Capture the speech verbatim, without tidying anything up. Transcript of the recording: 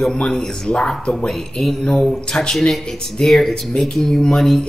Your money is locked away. Ain't no touching it. It's there. It's making you money.